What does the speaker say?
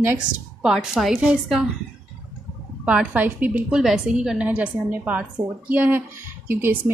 Next part 5 है इसका। Part 5 भी बिल्कुल वैसे ही करना है जैसे हमने पार्ट 4 किया है, क्योंकि इसमें।